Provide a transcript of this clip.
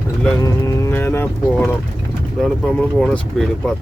എല്ലാം ഇങ്ങനെ പോകണം. ഇതാണ് ഇപ്പോൾ നമ്മൾ പോണ സ്പീഡ്.